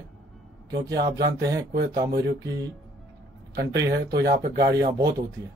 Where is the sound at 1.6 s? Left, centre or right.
Right.